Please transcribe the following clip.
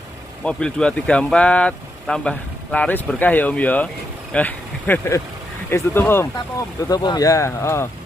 Mobil 234 tambah laris berkah ya Om ya. Tutup Om. Tutup Om ya. Oh.